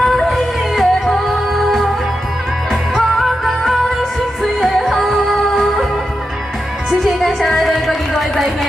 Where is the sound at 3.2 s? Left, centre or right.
Centre.